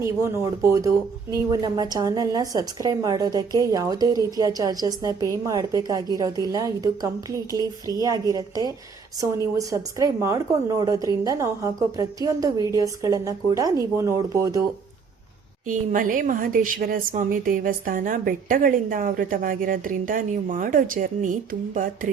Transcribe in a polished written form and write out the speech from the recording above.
ನೀವು ನೋಡ್ಬೋದು. ನೀವು ನಮ್ಮ ಚಾನಲ್ನ ಸಬ್ಸ್ಕ್ರೈಬ್ ಮಾಡೋದಕ್ಕೆ ಯಾವುದೇ ರೀತಿಯ ಚಾರ್ಜಸ್ನ ಪೇ ಮಾಡಬೇಕಾಗಿರೋದಿಲ್ಲ. ಇದು ಕಂಪ್ಲೀಟ್ಲಿ ಫ್ರೀ ಆಗಿರುತ್ತೆ. ಸೊ ನೀವು ಸಬ್ಸ್ಕ್ರೈಬ್ ಮಾಡ್ಕೊಂಡು ನೋಡೋದ್ರಿಂದ ನಾವು ಹಾಕೋ ಪ್ರತಿಯೊಂದು ವೀಡಿಯೋಸ್ಗಳನ್ನು ಕೂಡ ನೀವು ನೋಡ್ಬೋದು. ಈ ಮಲೆ ಮಹದೇಶ್ವರ ಸ್ವಾಮಿ ದೇವಸ್ಥಾನ ಬೆಟ್ಟಗಳಿಂದ ಆವೃತವಾಗಿರೋದ್ರಿಂದ ನೀವು ಮಾಡೋ ಜರ್ನಿ ತುಂಬ.